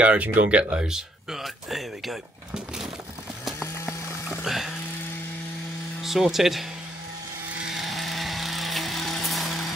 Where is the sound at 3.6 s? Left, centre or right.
Left.